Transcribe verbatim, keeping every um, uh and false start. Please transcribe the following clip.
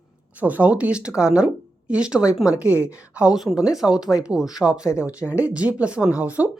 So south east corner, east వైపు మనకి house ఉంటుంది, సౌత్ వైపు షాప్స్ అయితే వచ్చాయండి. G plus one house.